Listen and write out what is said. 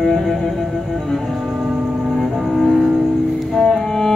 (no speech)